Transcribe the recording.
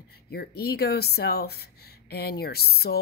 Your ego self and your soul.